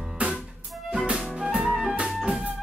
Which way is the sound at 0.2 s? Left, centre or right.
Right.